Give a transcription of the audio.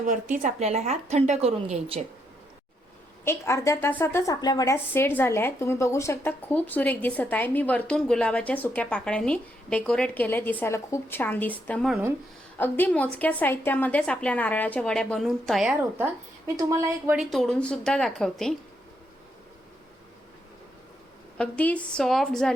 वरतीच आपल्याला ह्या थंड करून घ्यायचे. एक अर्ध्या तासातच आपल्या वड्या सेट झाल्या आहेत. तुम्ही बघू शकता, खूप सुरेख दिसत आहे. मी वरतून गुलाबाच्या सुक्या पाकळ्यांनी डेकोरेट केलं, दिसायला खूप छान दिसतं म्हणून. अगदी मोजक्या साहित्यामध्येच आपल्या नारळाच्या वड्या बनवून तयार होतात. मी तुम्हाला एक वडी तोडून सुद्धा दाखवते. अगदी सॉफ्ट झाली.